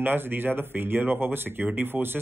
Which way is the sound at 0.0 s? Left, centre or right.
Right.